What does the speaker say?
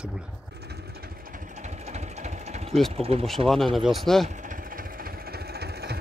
Cebulę. Tu jest pogłęboszowane na wiosnę.